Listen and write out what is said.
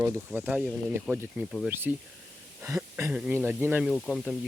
Роду хватає, вони не ходять ні по версі, ні на дні на мілком там.